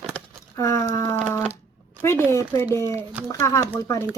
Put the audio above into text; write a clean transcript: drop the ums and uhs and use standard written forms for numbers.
Pwede, makahabol pa rin.